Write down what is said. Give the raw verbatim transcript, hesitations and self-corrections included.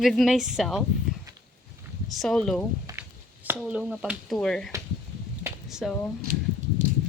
With myself. Solo. Solo nga pag-tour. So,